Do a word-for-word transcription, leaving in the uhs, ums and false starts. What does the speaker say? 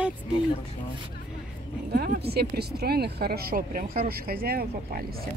Да, все пристроены хорошо, прям хорошие хозяева попались.